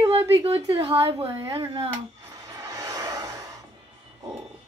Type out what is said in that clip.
It might be going to the highway. I don't know. Oh.